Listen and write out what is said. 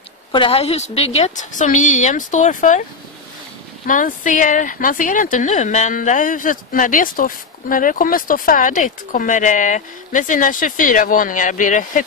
På det här husbygget som JM står för. Man ser inte nu, men det här huset, när det kommer stå färdigt, kommer det med sina 24 våningar bli det.